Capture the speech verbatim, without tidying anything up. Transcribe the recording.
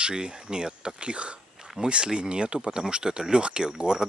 Нет, таких мыслей нету, потому что это легкий город.